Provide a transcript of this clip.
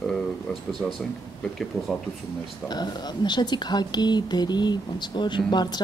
այսպես ասենք, պետք է փոխհատուցումներ ստանան։ Նշեցիք ՀԱԿ-ի դերի ոնց որ բարձր։